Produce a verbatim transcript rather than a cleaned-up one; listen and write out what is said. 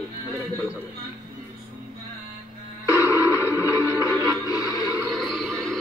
Sampaikan kepada sahabat.